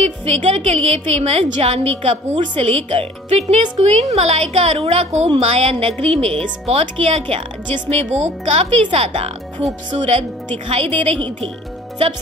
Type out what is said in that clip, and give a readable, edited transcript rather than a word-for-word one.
Figure के लिए famous Janhvi Kapoor से लेकर फिटनेस क्वीन मलाइका अरोड़ा को माया नगरी में स्पॉट किया गया, जिसमें वो काफी ज्यादा खूबसूरत दिखाई दे रही थी। सबसे